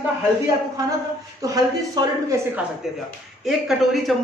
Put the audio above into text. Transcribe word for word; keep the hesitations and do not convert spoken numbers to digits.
था, हल्दी आपको खाना था तो हल्दी सॉलिड में कैसे खा सकते थे आप? एक कटोरी चम्मच।